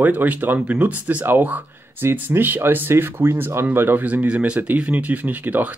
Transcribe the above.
Freut euch dran, benutzt es auch. Seht es nicht als Safe Queens an, weil dafür sind diese Messer definitiv nicht gedacht.